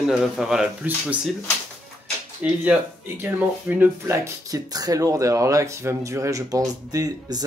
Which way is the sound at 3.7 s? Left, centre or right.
Right.